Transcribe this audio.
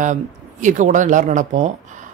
இருக்கக்கூடாதுன்னு எல்லோரும் நினப்போம்.